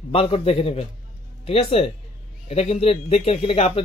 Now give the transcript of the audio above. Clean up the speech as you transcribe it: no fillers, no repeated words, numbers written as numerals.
Barcode দেখে নেবেন, ঠিক আছে? এটা কিন্তু দেখে কি আপনি।